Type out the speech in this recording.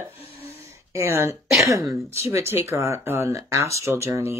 And she would take her on astral journeys.